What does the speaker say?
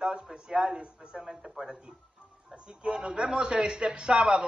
Especial, especialmente para ti. Así que nos vemos este sábado.